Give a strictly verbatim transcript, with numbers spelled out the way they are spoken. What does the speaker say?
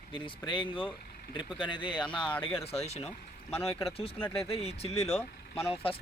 దీనికి spraying, drip అనేది అన్న అడిగారు సజెషను. మనం ఇక్కడ చూసుకున్నట్లయితే ఈ చిల్లీలో మనం ఫస్ట్.